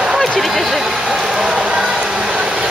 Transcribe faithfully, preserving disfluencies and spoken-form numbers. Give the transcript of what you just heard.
Очередь уже.